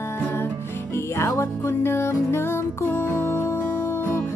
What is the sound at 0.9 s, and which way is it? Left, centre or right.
Music, left.